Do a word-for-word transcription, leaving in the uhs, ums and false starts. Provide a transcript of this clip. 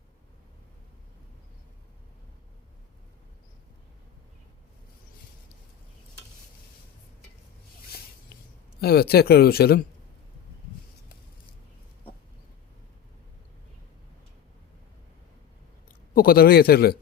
Evet, tekrar ölçelim. Bu kadarı yeterli.